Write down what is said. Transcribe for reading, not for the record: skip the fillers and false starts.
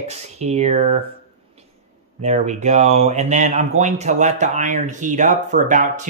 Here. There we go. And then I'm going to let the iron heat up for about 2